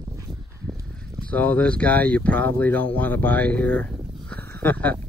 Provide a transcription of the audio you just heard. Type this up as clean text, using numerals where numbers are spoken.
So this guy you probably don't want to buy here.